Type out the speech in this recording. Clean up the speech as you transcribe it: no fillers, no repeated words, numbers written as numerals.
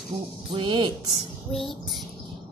Wait. Wait.